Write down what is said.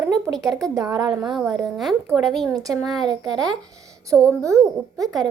உருண்டை பிடிக்கிறதுக்கு தாராளமாக வருங்க. கூடவே மிச்சமாக இருக்கிற சோம்பு, உப்பு,